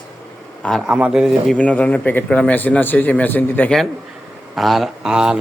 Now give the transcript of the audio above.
আর আমাদের যে বিভিন্ন ধরনের প্যাকেট করা মেশিন আছে, যে মেশিনটি দেখেন। আর আর।